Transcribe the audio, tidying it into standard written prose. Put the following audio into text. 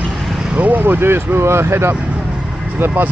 Well, what we'll do is we'll head up to the